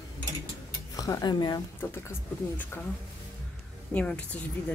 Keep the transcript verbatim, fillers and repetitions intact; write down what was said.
W H M-ie to taka spódniczka. Nie wiem, czy coś widać.